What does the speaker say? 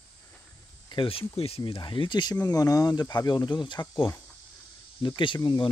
계속 심고 있습니다. 일찍 심은 거는 이제 밥이 어느 정도 찼고, 늦게 심은 거는